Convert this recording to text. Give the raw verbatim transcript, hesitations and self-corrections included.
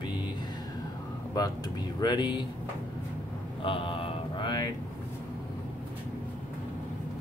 Be about to be ready. All right.